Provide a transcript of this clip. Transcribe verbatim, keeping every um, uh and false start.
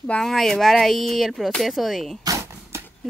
Van a llevar ahí el proceso de,